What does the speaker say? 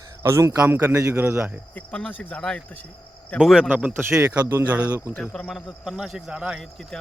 अजून काम करण्याची गरज आहे? एक 50 एक झाडं आहेत तसे. बघूयात ना आपण तसे एखाद दोन झाडं जर कोणते. त्या प्रमाणात 50 एक झाडं आहेत की त्या.